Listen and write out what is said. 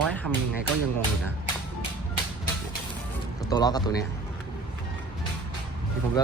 ให้ทำยังไงก็ยังงงอยู่นะ ตัวล็อกกับตัวเนี้ย ที่ผมจะ